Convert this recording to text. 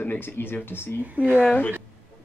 It makes it easier to see. Yeah.